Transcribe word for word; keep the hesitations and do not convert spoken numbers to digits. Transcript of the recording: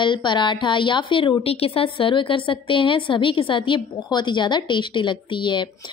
पराठा या फिर रोटी के साथ सर्व कर सकते हैं। सभी के साथ ये बहुत ही ज़्यादा टेस्टी लगती है।